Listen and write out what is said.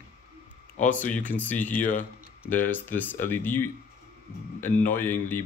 Also, you can see here there's this LED annoyingly